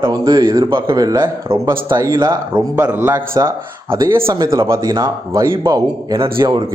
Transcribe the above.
வந்து எதிர்பார்க்கவே இல்லை. ரொம்ப ஸ்டைலாக, ரொம்ப ரிலாக்ஸாக, அதே சமயத்தில் பார்த்தீங்கன்னா வைபாவும் எனர்ஜியாகவும் இருக்குது.